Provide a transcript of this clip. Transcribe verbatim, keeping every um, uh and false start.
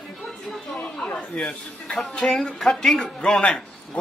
Yes, cutting, cutting ごねん。